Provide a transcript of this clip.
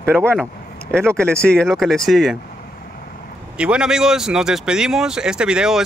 Pero bueno, es lo que le sigue, es lo que le sigue. Y bueno, amigos, nos despedimos. Este video